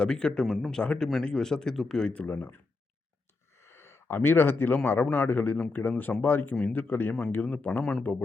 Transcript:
சபிக்கட்டும் என்றும் சகட்டு மேனிக்கு விஷத்தை துப்பி வைத்துள்ளனர். அமீரகத்திலும் அரபு நாடுகளிலும் கிடந்து சம்பாதிக்கும் இந்துக்களையும் அங்கிருந்து பணம் அனுப்பப்படும்.